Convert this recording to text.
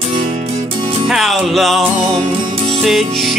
How long, said she.